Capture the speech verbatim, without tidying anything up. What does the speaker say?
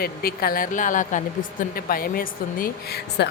Red కలర్లో అలా కనిపిస్తుంటే భయమేస్తుంది.